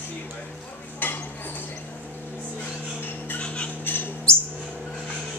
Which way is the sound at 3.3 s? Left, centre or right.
Left.